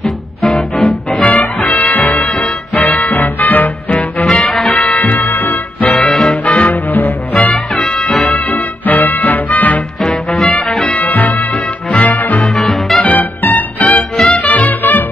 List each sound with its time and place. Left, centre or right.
0.0 s music: centre
1.2 s music: left
4.3 s music: centre
4.9 s music: left
6.0 s music: centre
6.4 s music: left
7.5 s music: centre
8.3 s music: left
10.0 s music: centre
10.8 s music: left
12.5 s music: centre
13.0 s music: left
14.1 s music: centre
14.4 s music: left